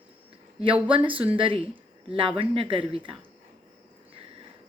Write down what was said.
यौवन सुंदरी लावण्य गर्विता.